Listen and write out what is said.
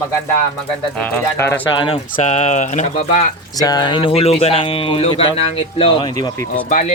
Maganda, maganda dito yan. Para sa ano, sa ano? Sa baba. Sa hinuhulugan ng itlog. Hulugan ng itlog. Oo, hindi mapipisa. Oh, bali.